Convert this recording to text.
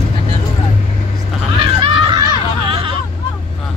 Tahan.